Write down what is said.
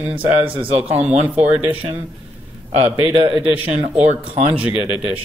As is they'll call them 1,4 addition, beta addition, or conjugate addition.